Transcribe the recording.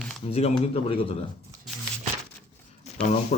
আমি জিগামো কিন্তু তারপর এই কথাটা। কারণ অঙ্ক।